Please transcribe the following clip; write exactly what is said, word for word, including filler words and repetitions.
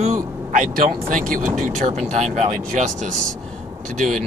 I don't think it would do Turpentine Valley justice to do it.